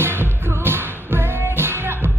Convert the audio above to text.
Cool, break it up.